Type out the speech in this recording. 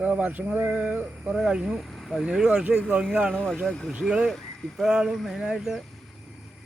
വർഷങ്ങൾ കുറേ കഴിഞ്ഞു. 17 വർഷം ഇത് തുടങ്ങിയതാണ്. പക്ഷേ കൃഷികൾ ഇപ്പോഴാണ് മെയിനായിട്ട്.